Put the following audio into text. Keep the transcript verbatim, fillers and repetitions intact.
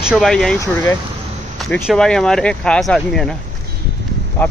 भिक्षु भाई यहीं छूट गए। भिक्षु भाई हमारे एक खास आदमी है ना। आप।